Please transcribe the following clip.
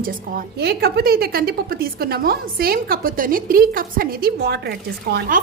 చేసుకోవాలి. ఏ కప్పుతో అయితే కందిపప్పు తీసుకున్నామో సేమ్ కప్పుతోనే 3 కప్స్ అనేది వాటర్ యాడ్ చేసుకోవాలి.